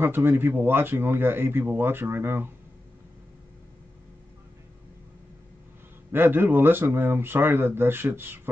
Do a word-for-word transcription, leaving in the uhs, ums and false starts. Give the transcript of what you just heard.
Have too many people watching. Only got eight people watching right now. Yeah, dude. Well, listen, man. I'm sorry that that shit's.